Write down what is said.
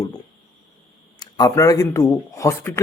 বলবো, আপনারা কিন্তু হসপিটাল।